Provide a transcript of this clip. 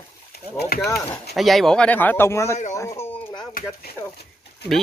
Buộc chưa? Cái dây buộc để hỏi tung nó. Bị.